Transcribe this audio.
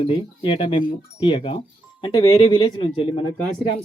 ఏటా మేము తీయగా అంటే వేరే విలేజ్ నుంచి వెళ్ళి మన కాశీరామ్.